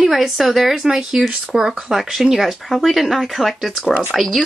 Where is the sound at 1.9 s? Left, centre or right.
Centre.